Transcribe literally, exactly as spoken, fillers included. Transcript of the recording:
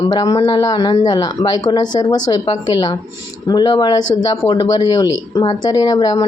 ब्राह्मणाला आनंद झाला. बायकोनं सर्व स्वयंपाक केला. मुलंबाळंसुद्धा पोटभर जेवली. म्हातारीनं ब्राह्मणाला.